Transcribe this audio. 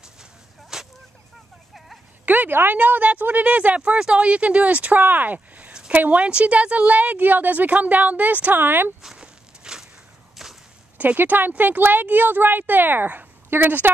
Good, I know that's what it is. At first, all you can do is try. Okay, when she does a leg yield as we come down this time, take your time, think leg yield right there. You're going to start.